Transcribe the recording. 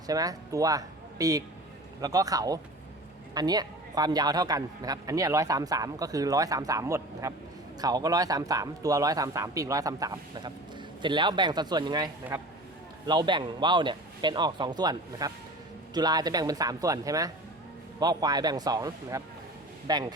ใช่ไหมตัวปีกแล้วก็เขา อันเนี้ยความยาวเท่ากันนะครับ อันเนี้ย133ก็คือ133หมดนะครับ เขาก็133ตัว133ปีก133นะครับ เสร็จแล้วแบ่งสัดส่วนยังไงนะครับ เราแบ่งว่าวเนี่ยเป็นออก2ส่วนนะครับ จุฬาจะแบ่งเป็น3ส่วนใช่ไหม ว่าวควายแบ่ง2นะครับ แบ่ง